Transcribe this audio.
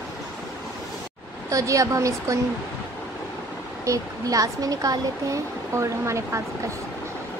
तो जी अब हम इसको एक गिलास में निकाल लेते हैं और हमारे पास।